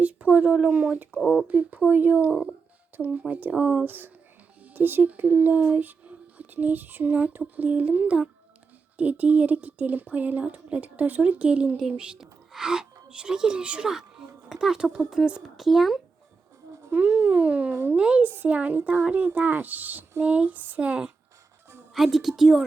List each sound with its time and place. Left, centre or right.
0.0 s a woman's voice: right
3.8 s speech: right; by 16.0 s centre
16.9 s a woman's voice: right
21.9 s a woman's voice: centre